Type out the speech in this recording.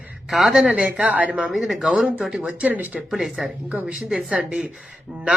కాదనలేక ఆయన మా మీద గౌరవంతో వచ్చి 2 స్టెప్పులు వేశారు. ఇంకో విషయం తెలుసా అండి,